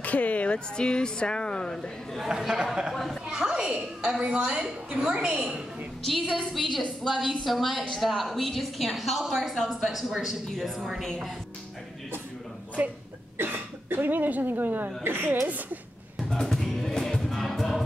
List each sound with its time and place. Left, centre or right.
0.0 s speech: left
2.1 s a woman's voice: centre
6.5 s a woman's voice: centre
12.8 s speech: right
13.4 s a woman's voice: right
15.4 s a woman's voice: right
16.2 s a sound: centre
16.6 s music: centre